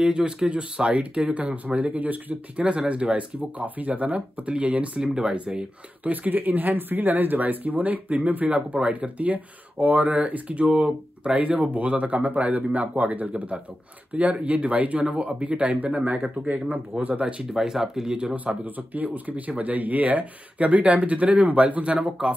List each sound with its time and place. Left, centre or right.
0.0 s speech: centre; by 2.3 s right
2.5 s speech: right
3.5 s speech: right
5.0 s speech: centre
6.0 s speech: right
8.7 s speech: right
17.5 s speech: centre
18.6 s speech: right